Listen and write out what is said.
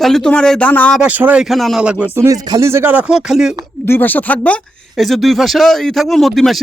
তাহলে তোমার এই ধান আবার সরাই এখানে আনা লাগবে। তুমি খালি জায়গা রাখো, খালি দুই পাশে থাকবে, এই যে দুই পাশে ই থাকবে, মধ্যে।